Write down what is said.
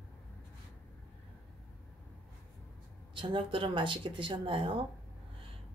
저녁들은 맛있게 드셨나요?